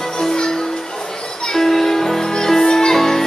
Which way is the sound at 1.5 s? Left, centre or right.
Centre.